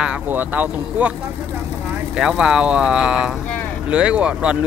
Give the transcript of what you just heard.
Của tàu Trung Quốc kéo vào lưới của đoàn.